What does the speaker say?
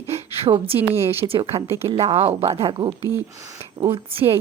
সবজি নিয়ে এসেছে ওখান থেকে, লাউ, বাঁধাকপি, উচ্ছে।